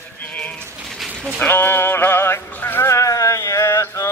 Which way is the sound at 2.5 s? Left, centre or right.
Left.